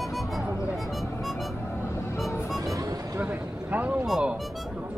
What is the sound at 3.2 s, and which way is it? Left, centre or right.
Speech, right.